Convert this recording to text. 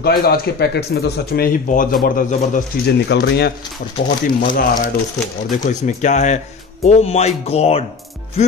Guys आज के packets में तो सच में ही बहुत जबरदस्त जबरदस्त चीजें निकल रही हैं और बहुत ही मजा आ रहा है दोस्तों। और देखो इसमें क्या है, ओ my God, फिर।